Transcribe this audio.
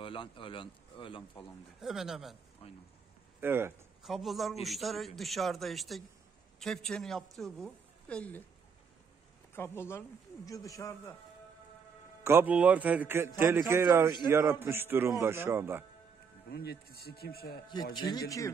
Öğlen falandı. Hemen hemen. Aynen. Evet. Kablolar uçları dışarıda işte. Kepçenin yaptığı bu belli. Kabloların ucu dışarıda. Kablolar tehlike Tabii işte yaratmış durumda orada. şu anda. Bunun yetkisi kimse Yetkili kim?